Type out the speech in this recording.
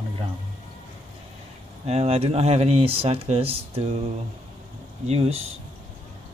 The ground. Well, I do not have any suckers to use.